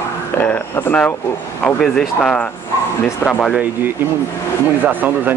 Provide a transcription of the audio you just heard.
Natanael, a UVZ está nesse trabalho aí de imunização dos